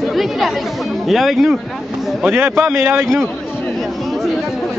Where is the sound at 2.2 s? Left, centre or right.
Right.